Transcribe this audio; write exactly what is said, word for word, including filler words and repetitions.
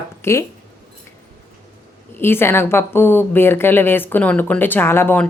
ఈ శనగపప్పు బీరకాయలు వేసుకుని వండుకుంటే చాలా బాగుంటుంది.